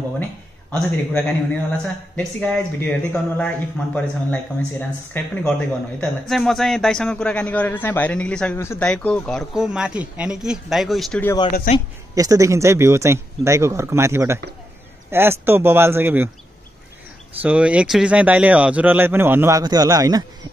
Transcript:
भने अझ धेरै कुराकानी हुनेवाला छ। Let's see guys, video हेर्दै गर्नु होला। इफ मन परेछ भने like, comment, share and subscribe पनि गर्दै गर्नु है त। ल चाहिँ म चाहिँ दाइसँग कुराकानी गरेर चाहिँ बाहिर निक्लिसकेको छु। दाइको घरको माथि, यानि कि दाइको स्टुडियोबाट चाहिँ यस्तो देखिन्छ है भ्यू चाहिँ। दाइको घरको माथिबाट यस्तो बबाल छ क्या भ्यू। सो एकचोटि चाहिँ दाइले हजुरहरूलाई पनि भन्नुभएको थियो होला होइन।